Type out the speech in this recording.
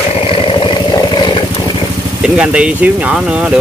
Chỉnh ganti xíu nhỏ nữa được.